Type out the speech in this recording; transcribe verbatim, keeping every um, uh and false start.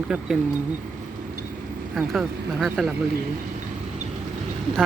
ก็เป็น ทางเข้ามหาสระบุรี